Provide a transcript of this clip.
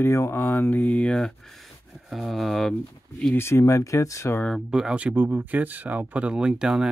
Video on the EDC med kits or Ouchie Boo Boo kits. I'll put a link down.